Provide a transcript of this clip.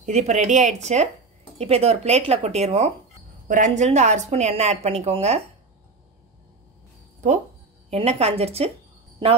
இது இப்போ ரெடி ஆயிடுச்சு. இப்போ இதை ஒரு பிளேட்டில் கொட்டிடுவோம். ஒரு 5லேருந்து 6 ஸ்பூன் எண்ணெய் ஆட் பண்ணிக்கோங்க. இப்போது எண்ணெய் காஞ்சிருச்சு. நான்